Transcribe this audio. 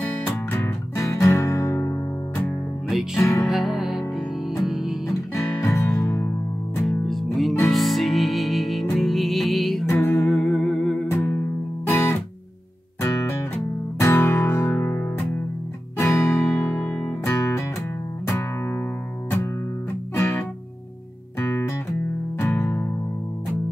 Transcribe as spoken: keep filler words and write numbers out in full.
What makes you happy is when you see me hurt.